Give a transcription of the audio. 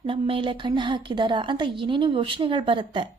ನಮ್ಮ ಮೇಲೆ ಕಣ್ಣು ಹಾಕಿದಾರ ಅಂತ ಏನೇನೋ ಯೋಚನೆಗಳು ಬರುತ್ತೆ.